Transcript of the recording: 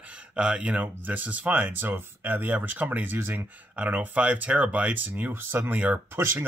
You know, this is fine. So if the average company is using, I don't know, 5 terabytes and you suddenly are pushing